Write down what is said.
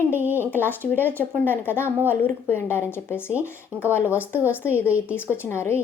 అండి, ఇంకా లాస్ట్ వీడియోలో చెప్పుండాను కదా అమ్మ వాళ్ళు ఊరికి పోయి ఉండారని చెప్పేసి. ఇంకా వాళ్ళు వస్తూ వస్తూ ఇగో ఇది తీసుకొచ్చినారు.